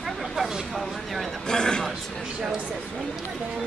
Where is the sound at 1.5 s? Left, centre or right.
Centre.